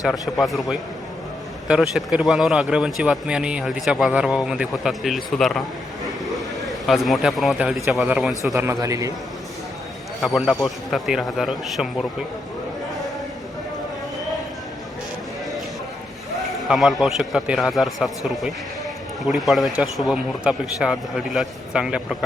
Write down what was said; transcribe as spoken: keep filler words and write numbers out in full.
चारशे पाच रुपये. तर शेतकरी बांधवांना, अग्रवंची बातमी आणि हळदीच्या बाजारभावामध्ये होत असलेली सुधारणा. आज मोठ्या प्रमाणात हळदीच्या बाजारभावात सुधारणा झालेली आहे. हा बंडा पाहू शकता, तेरा हजार शंभर रुपये. हा माल पाहू शकता, तेरा हजार सातशे रुपये. गुढीपाडव्याच्या शुभ मुहूर्तापेक्षा आज हळदीला चांगल्या प्रकारे.